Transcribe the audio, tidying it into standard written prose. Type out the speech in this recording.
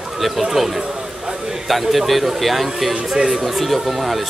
Le poltrone. Tant'è vero che anche in sede di Consiglio Comunale.